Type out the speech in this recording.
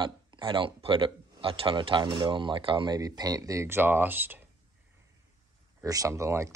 I don't put a ton of time into them. Like I'll maybe paint the exhaust or something like